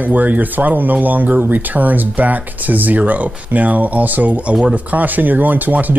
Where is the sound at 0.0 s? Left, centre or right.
Right.